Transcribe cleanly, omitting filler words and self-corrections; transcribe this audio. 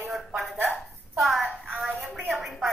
Out பண்ணுது. So எப்படி அப்படின்னு.